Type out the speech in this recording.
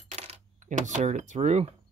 Insert it through.